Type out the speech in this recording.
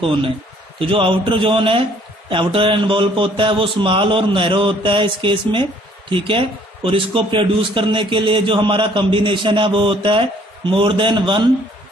कोन है। तो जो आउटर जोन है, आउटर एनवलप होता है, वो स्मॉल और नैरो होता है इस केस में, ठीक है। और इसको प्रोड्यूस करने के लिए जो हमारा कॉम्बिनेशन है वो होता है more than one.